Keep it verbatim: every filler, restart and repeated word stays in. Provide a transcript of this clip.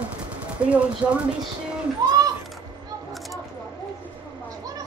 Video on zombies soon.